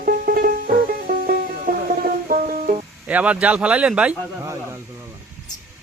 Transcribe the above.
এ আবার জাল ফালাইলেন ভাই? হ্যাঁ, জাল ফেলালাম।